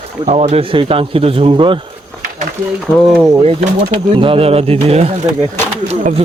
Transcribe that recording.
আমাদের সেই কাঙ্ক্ষিত ঝুমঘর। ও, এই ঝুমঘরটা দাদারা দিদিরা। আপনি।